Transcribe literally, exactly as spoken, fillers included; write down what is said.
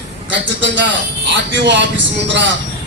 ఖచ్చితంగా RTO office ముందర.